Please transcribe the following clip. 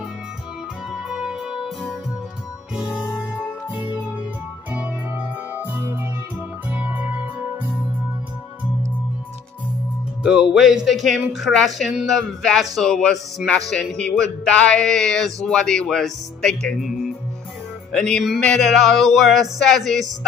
The waves they came crashing, the vessel was smashing, he would die is what he was thinking. And he made it all worse as he